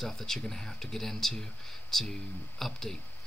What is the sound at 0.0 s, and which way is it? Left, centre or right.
Speech, centre.